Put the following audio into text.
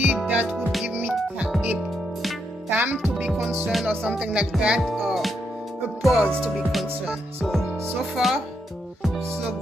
That would give me a time to be concerned or something like that, or a pause to be concerned. So far, so.